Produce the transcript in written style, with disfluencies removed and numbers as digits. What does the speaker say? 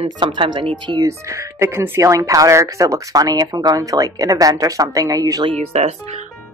And sometimes I need to use the concealing powder because it looks funny if I'm going to like an event or something. I usually use this.